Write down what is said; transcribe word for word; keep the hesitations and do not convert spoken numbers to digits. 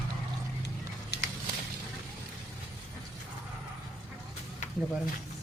இங்கே பாருங்கள்.